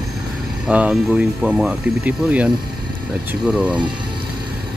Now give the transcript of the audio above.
Ongoing po ang mga activity po riyan at siguro.